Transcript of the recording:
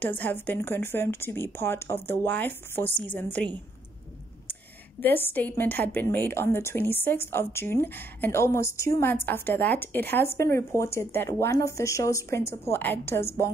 Have been confirmed to be part of The Wife for season 3. This statement had been made on the 26th of June, and almost 2 months after that, it has been reported that one of the show's principal actors,